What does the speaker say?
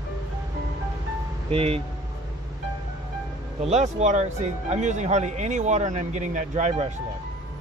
The less water, see, I'm using hardly any water and I'm getting that dry brush look.